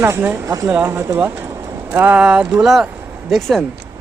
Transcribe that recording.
আপনারা হয়তোবা দোলা দেখছেন।